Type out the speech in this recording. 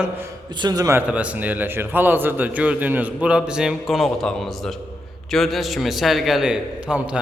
3-cü mərtəbəsində yerləşir. Hal-hazırda gördüyünüz bura bizim qonaq otağımızdır. Gördüyünüz kimi səliqəli, tam.